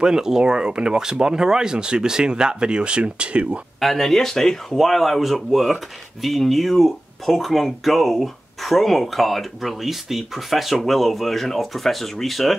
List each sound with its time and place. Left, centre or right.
0.0 s speech: centre
3.8 s speech: centre